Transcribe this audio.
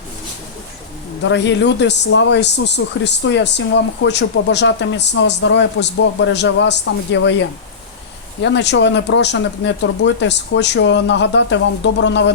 Дорогі люди, слава Ісусу Христу! Я всім вам хочу побажати міцного здоров'я, пусть Бог береже вас там, де ви є. Я нічого не прошу, не турбуйтесь, хочу нагадати вам добру новину.